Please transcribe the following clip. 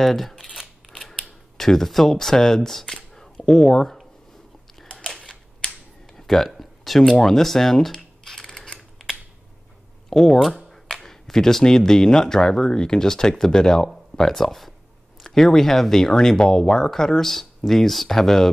Head to the Phillips heads, or you've got two more on this end, or if you just need the nut driver, you can just take the bit out by itself. Here we have the Ernie Ball wire cutters. These have a